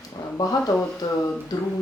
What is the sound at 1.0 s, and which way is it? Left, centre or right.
Speech, left.